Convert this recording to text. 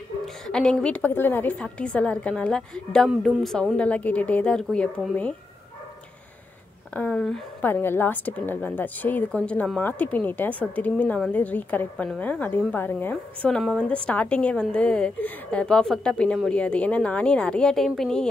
And எங்கள் வீட்டு பக்கத்தில் நிறைய ஃபேக்ட்ரிஸ் எல்லாம் இருக்கனால டம் டும் சவுண்டெல்லாம் கேட்டுகிட்டே தான் இருக்கும் எப்போவுமே. பாருங்கள், லாஸ்ட்டு பின்னல் வந்தாச்சு. இது கொஞ்சம் நான் மாற்றி பின்னிட்டேன். ஸோ திரும்பி நான் வந்து ரீகரெக்ட் பண்ணுவேன், அதையும் பாருங்கள். ஸோ நம்ம வந்து ஸ்டார்டிங்கே வந்து பர்ஃபெக்டாக பின்ன முடியாது. ஏன்னா நானே நிறையா டைம் பின்னி.